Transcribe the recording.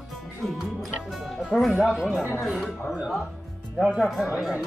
哥们，你家多少年了？你家这开多少年了？